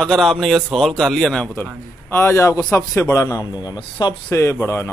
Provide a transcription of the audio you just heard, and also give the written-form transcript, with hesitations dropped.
अगर आपने ये सॉल्व कर लिया ना पुत्र, आज आपको सबसे बड़ा इनाम दूंगा मैं, सबसे बड़ा इनाम।